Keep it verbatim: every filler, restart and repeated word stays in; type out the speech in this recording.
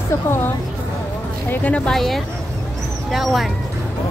Gusto ko, oh. Are you gonna buy it? That one.